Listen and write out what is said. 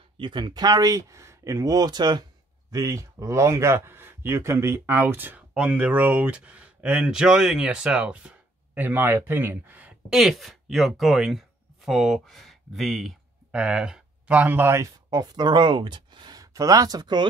you can carry in water, the longer you can be out on the road enjoying yourself, in my opinion, if you're going for the van life off the road. For that, of course,